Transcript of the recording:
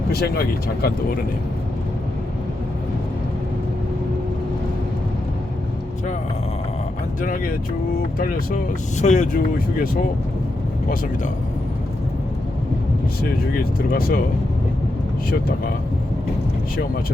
그 생각이 잠깐 떠오르네요. 자, 안전하게 쭉 달려서 서여주 휴게소 왔습니다. 서여주 휴게소 들어가서 쉬었다가 시간 맞춰.